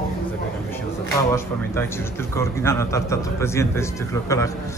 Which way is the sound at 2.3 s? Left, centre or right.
Centre.